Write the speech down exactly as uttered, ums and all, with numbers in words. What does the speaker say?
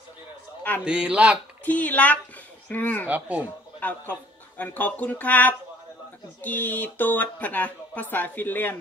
อัน ที่รัก ที่รักอืม ครับผม เอาขอบอันขอบคุณครับ Kiitos พะนะภาษาฟินแลนด์.